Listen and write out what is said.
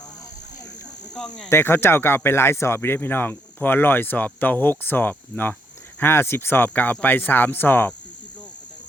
แต่เขาเจ้าก็เอาไปหลายสอบอยู่เด้พี่น้อง พอ 100 สอบต่อหกสอบเนาะ 50 สอบก็เอาไปสามสอบ